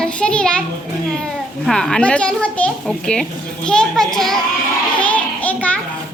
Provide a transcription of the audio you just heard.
शरीरात हां, अन्न पचन होते. ओके. हे पचन हे एका.